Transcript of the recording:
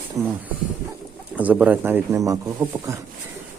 Тому забирати навіть нема кого поки.